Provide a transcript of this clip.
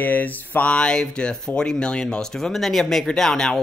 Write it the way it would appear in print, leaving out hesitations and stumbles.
Is 5 to 40 million, most of them. And then you have MakerDAO. Now,